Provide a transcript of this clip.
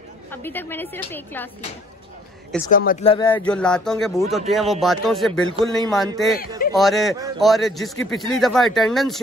अभी तक मैंने सिर्फ एक क्लास ली है। इसका मतलब है जो लातों के भूत होते हैं वो बातों से बिल्कुल नहीं मानते। और जिसकी पिछली दफ़ा अटेंडेंस।